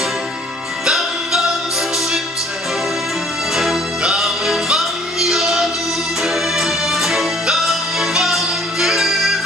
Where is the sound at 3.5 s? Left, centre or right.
Centre.